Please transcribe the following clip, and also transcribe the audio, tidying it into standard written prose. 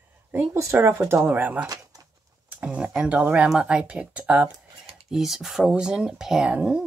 I think we'll start off with Dollorama. And Dollorama, I picked up these frozen pens.